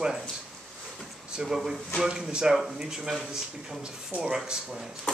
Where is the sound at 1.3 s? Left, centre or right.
Centre.